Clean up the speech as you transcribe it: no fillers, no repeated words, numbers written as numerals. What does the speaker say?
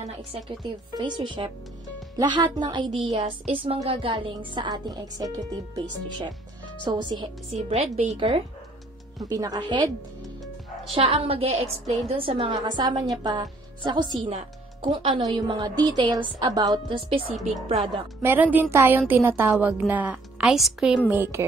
Ng executive pastry chef, lahat ng ideas is manggagaling sa ating executive pastry chef. So, si bread baker, yung pinaka-head, siya ang mag explain dun sa mga kasama niya pa sa kusina kung ano yung mga details about the specific product. Meron din tayong tinatawag na ice cream maker.